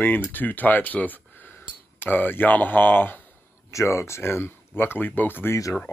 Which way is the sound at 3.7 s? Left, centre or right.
Left.